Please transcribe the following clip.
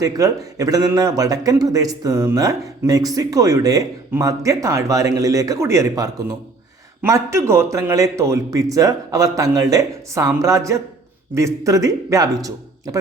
എവിടെ നിന്ന്? വടക്കൻ പ്രദേശത്ത് നിന്ന് മെക്സിക്കോയുടെ മധ്യ താഴ്വാരങ്ങളിലേക്ക് കുടിയേറി പാർക്കുന്നു. മറ്റു ഗോത്രങ്ങളെ തോൽപ്പിച്ച് അവർ തങ്ങളുടെ സാമ്രാജ്യ വിസ്തൃതി വ്യാപിച്ചു. അപ്പോൾ